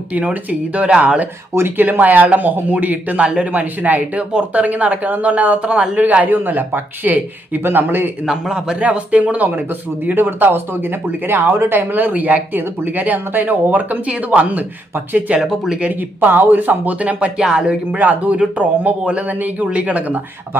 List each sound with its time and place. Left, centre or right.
0.1 s speech: right
7.6 s a man's voice: right
8.3 s a man's voice: centre
8.7 s speech: right
15.4 s a man's voice: centre
15.8 s speech: right
17.4 s a man's voice: centre
17.6 s speech: right